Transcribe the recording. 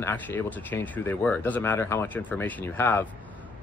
Actually able to change who they were. It doesn't matter how much information you have.